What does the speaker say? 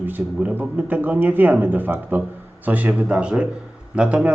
W górę, bo my tego nie wiemy de facto, co się wydarzy. Natomiast